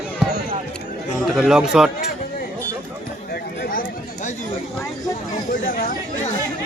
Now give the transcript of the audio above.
Long shot.